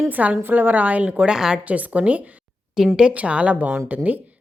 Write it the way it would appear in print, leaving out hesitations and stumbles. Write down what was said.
Sunflower ఆయిల్ని కూడా add చేసుకొని తింటే చాలా బాగుంటుంది.